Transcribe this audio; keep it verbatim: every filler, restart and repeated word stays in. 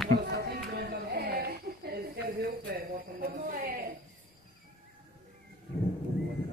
Só tem grande lá no comércio. Eles querem ver o pé, bota. Como é?